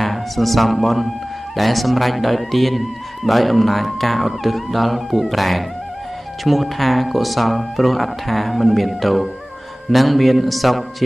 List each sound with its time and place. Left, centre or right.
0.0 s a man's voice: centre